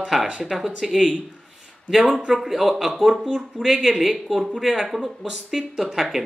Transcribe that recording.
সেটা হচ্ছে এই, যেমন কর্পূর পুড়ে গেলে কর্পূরের আর কোনো অস্তিত্ব থাকে।